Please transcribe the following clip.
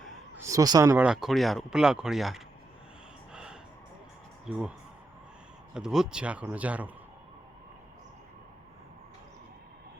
સ્મશાનવાળા ખોડિયાર, ઉપલા ખોડિયાર. જુઓ, અદ્ભુત છે આખો નજારો.